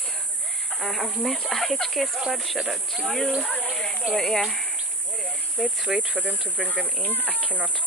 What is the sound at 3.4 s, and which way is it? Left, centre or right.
Speech, left.